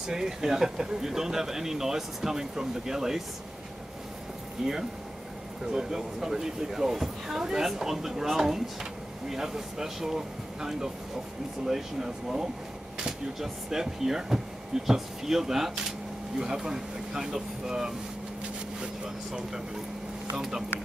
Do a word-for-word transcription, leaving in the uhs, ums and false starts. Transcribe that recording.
Yeah, you don't have any noises coming from the galleys here. So this is completely closed. How does Then on the ground we have a special kind of, of insulation as well. If you just step here, you just feel that you have a, a kind of um, Sound dampening. Sound dampening.